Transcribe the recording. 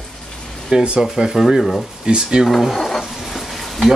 Ingredients of Efo Riro is iru. You